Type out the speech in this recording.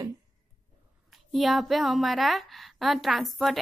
यहाँ पे हमारा ट्रांसफर।